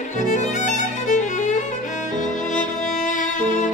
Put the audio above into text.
(no speech)